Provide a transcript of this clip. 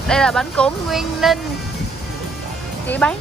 Đây là bánh cuốn Nguyên Ninh. Chỉ bán.